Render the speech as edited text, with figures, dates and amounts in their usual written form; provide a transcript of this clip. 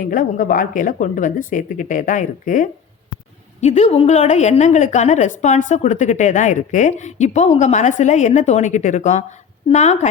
உங்கள் வாழ்க்கையில் கொண்டு வந்து சேர்த்துக்கிட்டே தான் இருக்குது. இது உங்களோட எண்ணங்களுக்கான ரெஸ்பான்ஸை கொடுத்துக்கிட்டே தான் இருக்குது. இப்போ உங்கள் மனசில் என்ன தோணிக்கிட்டு இருக்கும்? நான்